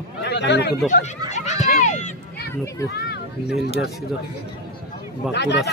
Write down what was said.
ᱟᱨ ᱱᱩᱠᱩ ᱫᱚ, ᱱᱩᱠᱩ ᱱᱤᱞ ᱡᱟᱹᱨᱥᱤ ᱫᱚ ᱵᱟᱸᱠᱩᱲᱟ।